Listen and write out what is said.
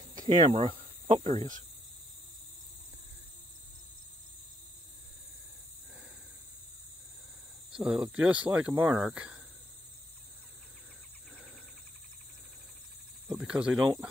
Camera. Oh, there he is. So they look just like a monarch, but because they don't